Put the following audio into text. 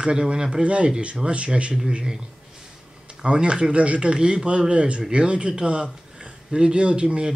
Когда вы напрягаетесь, у вас чаще движение. А у некоторых даже такие появляются. Делайте так или делайте медленно.